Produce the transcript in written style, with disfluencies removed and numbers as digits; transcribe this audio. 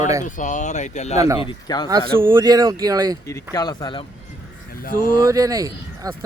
ഉഷാറായിട്ട് എല്ലാവർക്കും ഇരിക്കാൻ ആ സൂര്യനെ നോക്കി നിങ്ങള്. ഇരിക്കാനുള്ള സ്ഥലം. സൂര്യനെ.